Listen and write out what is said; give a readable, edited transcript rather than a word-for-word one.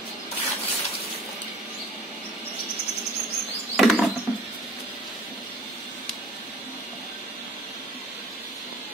(no speech)